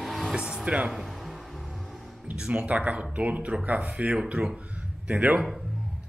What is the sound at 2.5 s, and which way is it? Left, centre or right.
Speech, right.